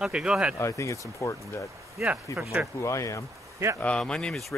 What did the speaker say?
Okay, go ahead. I think it's important that people know who I am. Yeah. My name is